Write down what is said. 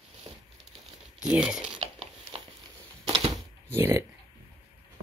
Get it. Get it.